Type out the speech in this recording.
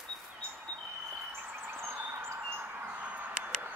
(no speech)